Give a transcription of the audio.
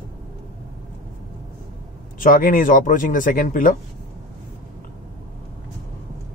So again he is approaching the second pillar.